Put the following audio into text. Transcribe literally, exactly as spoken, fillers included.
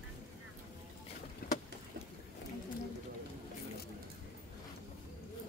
(no speech)